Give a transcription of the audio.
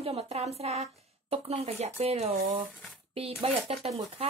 យកមកត្រាំស្រាទុកក្នុងរយៈពេលពី3អាទិត្យទៅ1ខែ។